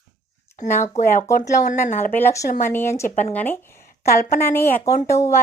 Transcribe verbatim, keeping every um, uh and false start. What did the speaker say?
నాకు అకౌంట్లో ఉన్న నలభై లక్షల మనీ అని చెప్పాను, కానీ కల్పన అనే అకౌంట్.